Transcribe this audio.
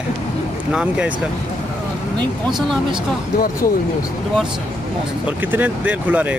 नाम क्या है इसका? नहीं, कौन सा नाम है इसका? Дворцовый мост. Дворцовый мост. और कितने देर खुला रहेगा?